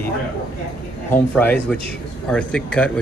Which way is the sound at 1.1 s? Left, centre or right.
Centre.